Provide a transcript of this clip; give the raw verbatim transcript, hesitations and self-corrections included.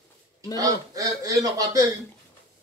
Ị nọkwa be gị?